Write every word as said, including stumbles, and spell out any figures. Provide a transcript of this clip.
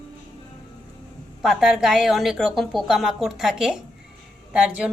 পাতার গায়ে অনেক রকম পোকামাকড় থাকে, তার জন্য।